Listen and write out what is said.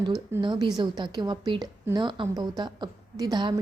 तांदूळ न भिजवता किंवा पीठ न आंबवता अगदी 10.